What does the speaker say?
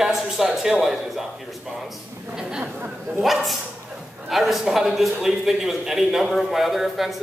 Passenger side taillight is out, he responds. What? I responded in disbelief, thinking it was any number of my other offenses.